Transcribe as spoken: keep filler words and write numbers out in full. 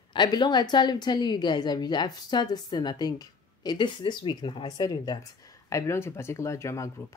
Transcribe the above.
I belong, I tell you, telling you guys, I really, I've started this thing, I think, eh, this, this week now, I said it that I belong to a particular drama group.